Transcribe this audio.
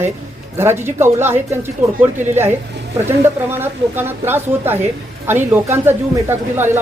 आहे. घराची जी कौलं आहेत त्यांची तोडफोड केलेली आहे. प्रचंड प्रमाणात लोकांना त्रास होत आहे आणि लोकांचा जीव मेटाकुटीला आलेला.